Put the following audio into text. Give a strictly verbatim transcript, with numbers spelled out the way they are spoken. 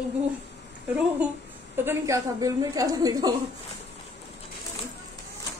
रोहू, पता नहीं क्या था बिल में, क्या था लिखा हुआ।